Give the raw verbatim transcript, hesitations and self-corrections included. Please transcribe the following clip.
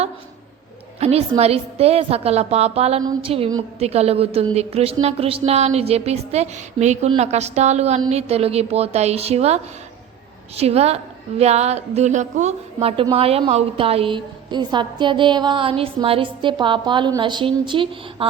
అని స్మరిస్తే సకల పాపాల నుంచి విముక్తి కలుగుతుంది. కృష్ణ కృష్ణ అని జపిస్తే మీకున్న కష్టాలు అన్నీ తొలగిపోతాయి. శివ శివ వ్యాధులకు మటుమాయం అవుతాయి. ఈ సత్యదేవ అని స్మరిస్తే పాపాలు నశించి.